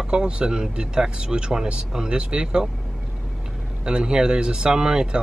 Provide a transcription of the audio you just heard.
And detects which one is on this vehicle. And then here there is a summary. It tells